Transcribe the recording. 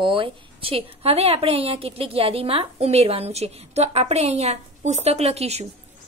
હોય છે. હવે આપણે અહીંયા કેટલીક યાદીમાં ઉમેરવાનું છે, તો આપણે અહીંયા પુસ્તક લખીશું.